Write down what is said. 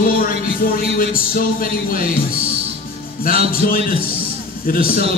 Glory before you in so many ways. Now join us in a celebration.